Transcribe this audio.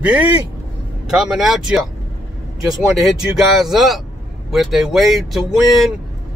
B coming at you. Just wanted to hit you guys up with a way to win.